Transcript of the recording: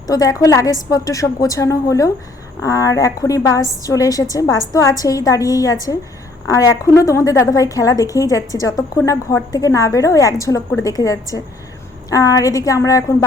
তো দেখো লাগেজপত্র সব গোছানো হলো, আর এখনই বাস চলে এসেছে। বাস তো আছেই, দাঁড়িয়েই আছে। আর এখনও তোমাদের দাদাভাই খেলা দেখেই যাচ্ছে, যতক্ষণ না ঘর থেকে না বেরো ওই এক ঝলক করে দেখে যাচ্ছে। আর এদিকে আমরা এখন।